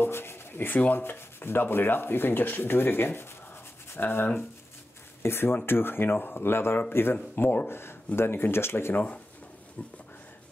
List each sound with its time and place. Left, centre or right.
0.0 s speech: left
0.7 s rub: left
8.2 s speech: left
8.9 s speech: left